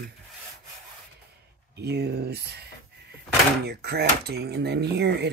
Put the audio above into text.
use when you're crafting. And then here it